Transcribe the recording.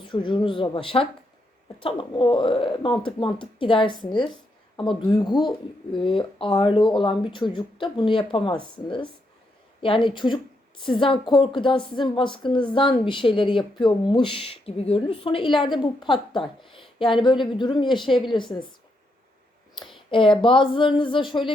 Çocuğunuzla Başak. Tamam, o mantık mantık gidersiniz. Ama duygu ağırlığı olan bir çocukta bunu yapamazsınız. Yani çocuk sizden korkudan, sizin baskınızdan bir şeyleri yapıyormuş gibi görünür. Sonra ileride bu patlar. Yani böyle bir durum yaşayabilirsiniz. Bazılarınızda şöyle